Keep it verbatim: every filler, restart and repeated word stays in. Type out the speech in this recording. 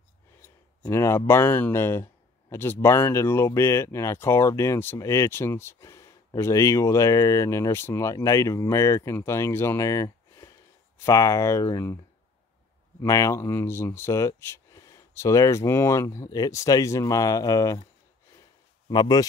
And then I burned, uh, I just burned it a little bit, and I carved in some etchings. There's an eagle there, and then there's some like Native American things on there, fire and mountains and such. So there's one. It stays in my, uh, my bush.